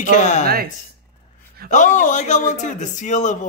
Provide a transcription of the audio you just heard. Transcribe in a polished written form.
Cat. Oh, nice. Oh, I got one too. The Seal of